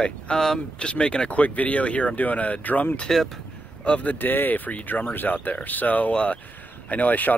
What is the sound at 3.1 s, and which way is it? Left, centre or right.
Speech, centre.